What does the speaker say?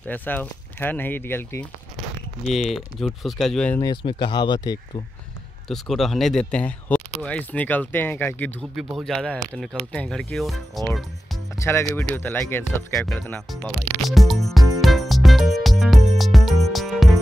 तो ऐसा है नहीं रियलिटी, ये झूठ फूस का जो है ना इसमें कहावत है एक, तो उसको रहने देते हैं। तो गाइस निकलते हैं, क्या कि धूप भी बहुत ज़्यादा है, तो निकलते हैं घर की ओर। और अच्छा लगे वीडियो तो like and subscribe कर देना। Bye bye.